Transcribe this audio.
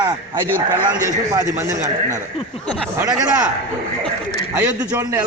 5 పిల్లల్ని చేసుకుని 10 మందిని కంటున్నారు. అవునా కదా? అయోధ్య చూడండి.